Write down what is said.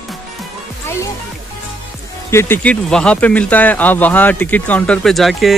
ये टिकट वहाँ पे मिलता है, आप वहाँ टिकट काउंटर पे जाके।